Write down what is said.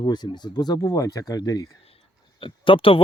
80, бо забуваємося кожен рік. Тобто.